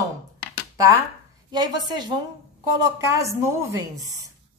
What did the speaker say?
tá? E aí vocês vão colocar as nuvens.